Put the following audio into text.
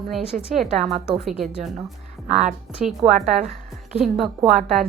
নিয়ে এসেছি, এটা আমার তৌফিকের জন্য। আর 3 কোয়ার্টার কিংবা কোয়ার্টার।